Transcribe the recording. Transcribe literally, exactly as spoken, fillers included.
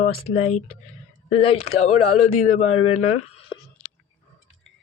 Torch light, light তেমন আলো দিতে পারবে না।